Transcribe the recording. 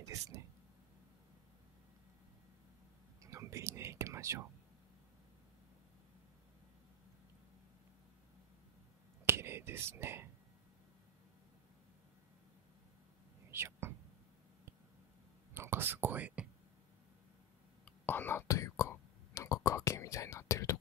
ですね。のんびりね、行きましょう。綺麗ですね。よいしょ。なんかすごい穴というか、なんか崖みたいになってると。